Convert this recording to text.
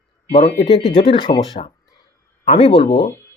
বরং এটি একটি জটিল সমস্যা। আমি বলবো।